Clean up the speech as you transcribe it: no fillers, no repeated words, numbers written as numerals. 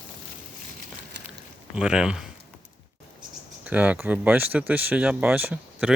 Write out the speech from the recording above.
Беремо. Так, ви бачите те, що я бачу? Три.